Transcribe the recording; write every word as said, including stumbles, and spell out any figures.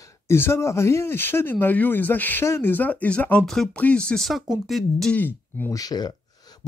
Eza na rien. Chaîne na yo eza chaîne, eza, eza entreprise. C'est ça qu'on te dit, mon cher.